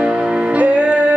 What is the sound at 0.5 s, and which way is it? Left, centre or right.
Music, right.